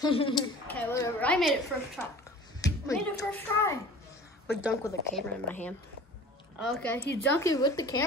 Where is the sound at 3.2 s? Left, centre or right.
Centre.